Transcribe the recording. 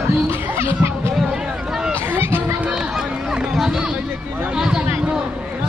दिन यो पर्व हो। यस पर्वमा हामी आज हाम्रो।